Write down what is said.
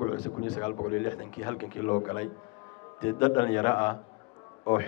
1960kii halgankii loo galay, dee dad dhalinyaro ah oo.